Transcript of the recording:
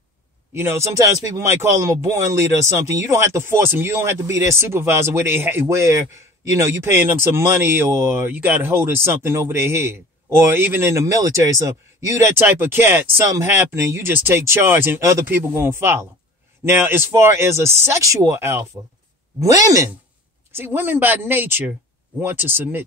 You know, sometimes people might call them a born leader or something. You don't have to force them. You don't have to be their supervisor where you know, you paying them some money or you got to hold something over their head. Or even in the military, something. You that type of cat, something happening, you just take charge and other people going to follow. Now, as far as a sexual alpha, women, see, women by nature want to submit.